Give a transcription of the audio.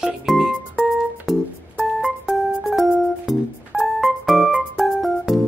Siya i-bake.